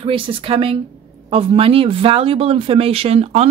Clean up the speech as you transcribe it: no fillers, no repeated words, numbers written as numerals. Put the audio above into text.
Increase is coming of money, valuable information.